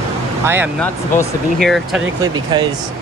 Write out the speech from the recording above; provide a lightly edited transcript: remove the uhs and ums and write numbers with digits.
I am not supposed to be here technically because